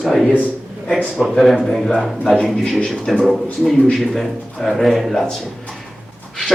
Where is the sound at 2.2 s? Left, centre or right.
Centre.